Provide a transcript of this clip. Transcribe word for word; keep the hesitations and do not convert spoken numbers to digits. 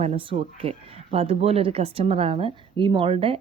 മനസ്സും ഒക്കെ. അപ്പോൾ അതുപോലൊരു കസ്റ്റമറാണ് ഈ മോളുടെ.